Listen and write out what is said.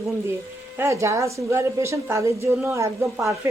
দিয়ে। হ্যাঁ, যারা সুগারের পেশেন্ট তাদের জন্য একদম পারফেক্ট।